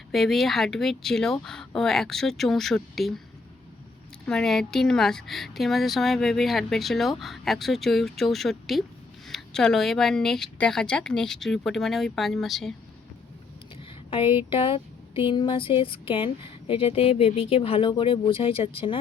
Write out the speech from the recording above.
বেবির হার্টবিট ছিল 164, মানে 3 মাসের সময় বেবির হার্টবিট ছিল 164। চলো এবার নেক্সট দেখা যাক, নেক্সট রিপোর্ট, মানে ওই 5 মাসে। আর এইটা 3 মাসের স্ক্যান, এটাতে বেবিকে ভালো করে বোঝাই যাচ্ছে না।